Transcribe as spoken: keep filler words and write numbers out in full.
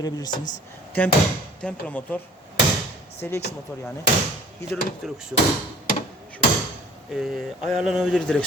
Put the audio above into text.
Görebilirsiniz. Temp, Tempra motor. Selex motor yani. Hidrolik direksiyon. Şöyle e, ayarlanabilir direksiyon.